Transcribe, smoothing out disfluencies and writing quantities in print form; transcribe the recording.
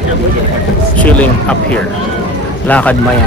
Chilling up here. Lakad Maya.